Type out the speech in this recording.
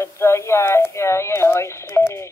But yeah, you know, it's.